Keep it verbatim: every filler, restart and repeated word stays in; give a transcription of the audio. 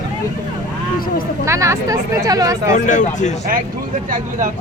না না, আস্তে আস্তে চলো, আস্তে আস্তে। উঠছিস?